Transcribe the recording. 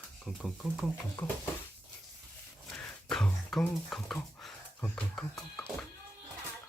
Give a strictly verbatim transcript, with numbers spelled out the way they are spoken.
콩콩콩콩콩콩 콩콩콩콩 콩콩콩콩콩.